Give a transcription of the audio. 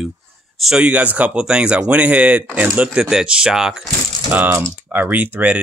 Show you guys a couple of things. I went ahead and looked at that shock. I rethreaded.